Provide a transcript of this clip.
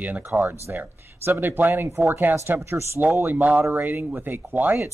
In the cards there. 7-day planning forecast, temperature slowly moderating with a quiet